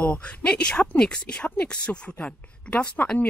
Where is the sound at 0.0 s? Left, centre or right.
Left.